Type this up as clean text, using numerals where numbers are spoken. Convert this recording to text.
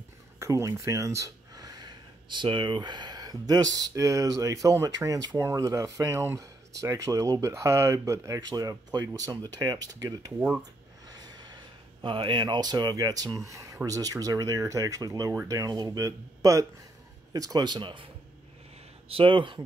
cooling fins. So this is a filament transformer that I found. It's actually a little bit high, but actually I've played with some of the taps to get it to work. And also I've got some resistors over there to actually lower it down a little bit, but it's close enough. So I'm